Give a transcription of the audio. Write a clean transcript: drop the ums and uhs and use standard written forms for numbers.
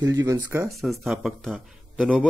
खिलजी वंश का संस्थापक था। The noble.